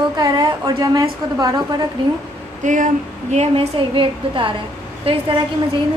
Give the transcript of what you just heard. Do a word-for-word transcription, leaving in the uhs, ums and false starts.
कर रहा है और जब मैं इसको दोबारा ऊपर रख रही हूँ तो ये ये हमें सही वेट बता रहा है। तो इस तरह की मज़ीद।